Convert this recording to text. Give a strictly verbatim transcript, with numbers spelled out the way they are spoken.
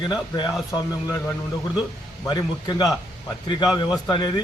ప్రజాస్వామ్యంలో ఇవన్నీ ఉండకూడదు. మరి ముఖ్యంగా పత్రికా వ్యవస్థ అనేది.